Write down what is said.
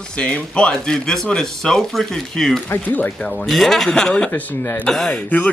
The same, but dude, this one is so freaking cute. I do like that one. Yeah. Oh, the jellyfishing net, nice. He looks